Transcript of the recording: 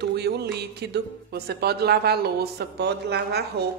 O líquido, você pode lavar louça, pode lavar roupa.